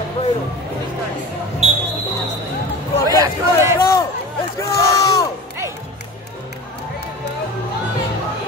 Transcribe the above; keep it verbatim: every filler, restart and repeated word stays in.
Come on, guys, come on, let's go! Let's go! Hey!